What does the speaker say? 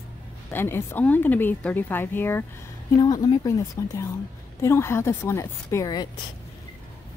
And it's only going to be $35 here. You know what? Let me bring this one down. They don't have this one at Spirit.